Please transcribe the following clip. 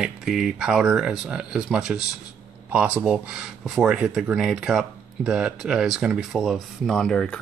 The powder as much as possible before it hit the grenade cup that is going to be full of non-dairy cream.